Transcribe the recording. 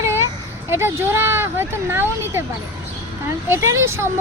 এটা জোড়া হয়তো নাও নিতে পারে, কারণ এটারই সম্ভব।